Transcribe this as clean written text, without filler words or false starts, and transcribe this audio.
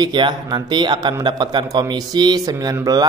Ya. Nanti akan mendapatkan komisi 19.